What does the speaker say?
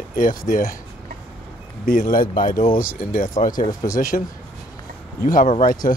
If they're being led by those in the authoritative position, you have a right to